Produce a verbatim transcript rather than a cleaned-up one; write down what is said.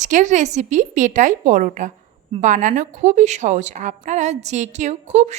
আজকের রেসিপি পেটাই পরোটা। বানানো খুবই সহজ, আপনারা যে কেউ খুব।